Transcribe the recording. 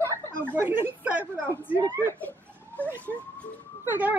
I'm going inside without you. So get